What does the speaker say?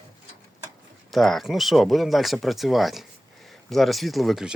Так, ну що, будемо далі працювати. Зараз світло виключать.